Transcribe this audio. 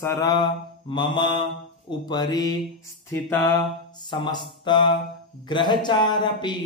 ಸರ ಮಮ ಉಪರಿ ಸ್ಥಿತ ಸಮಸ್ತ ಗ್ರಹಚಾರ.